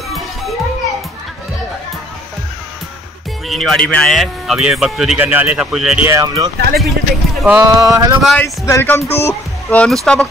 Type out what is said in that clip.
वाड़ी में आए हैं, अब ये बकचोदी करने वाले, सब कुछ रेडी है हम लोग। Hello guys, welcome to नुस्ता।